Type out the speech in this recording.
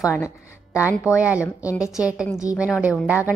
ആണ്. താൻ പോയാലും എന്റെ ചേട്ടൻ ജീവനോടെ ഉണ്ടാകണം.